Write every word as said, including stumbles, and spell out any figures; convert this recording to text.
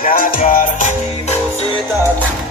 Na cara que você tá.